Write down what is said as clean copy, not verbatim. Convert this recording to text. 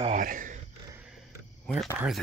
God. Where are they?